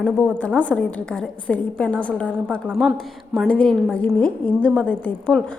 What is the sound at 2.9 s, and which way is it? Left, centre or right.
Speech, centre.